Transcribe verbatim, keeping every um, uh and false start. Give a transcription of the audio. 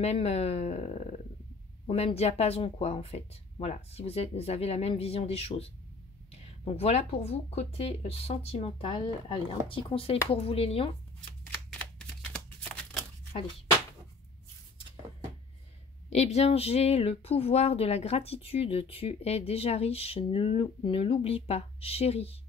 Même, euh, au même diapason, quoi, en fait. Voilà, si vous êtes, vous avez la même vision des choses. Donc voilà pour vous, côté sentimental. Allez, un petit conseil pour vous les lions. Allez. Eh bien, j'ai le pouvoir de la gratitude. Tu es déjà riche, ne l'oublie pas, chérie.